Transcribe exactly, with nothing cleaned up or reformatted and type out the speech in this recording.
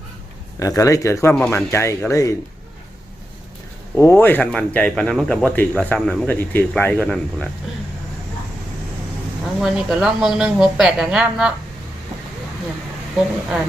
เอ่อก็เลยเกิดความบ่มั่นใจก็เลย โอ้ยคันมั่นใจปานนั้นมันก็บ่ถึกละซ้ำน่ะมันก็สิถึกหลายกว่านั้นพุ่นล่ะ เอางวดนี้ก็ลองเบิ่งหนึ่งหกแปดก็งามเนาะเนี่ยหกอ่า